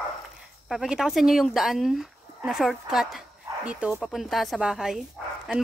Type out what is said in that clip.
Papakita ko sa inyo yung daan na shortcut dito papunta sa bahay. And